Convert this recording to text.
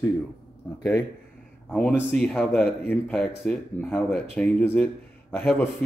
2, okay? I want to see how that impacts it and how that changes it. I have a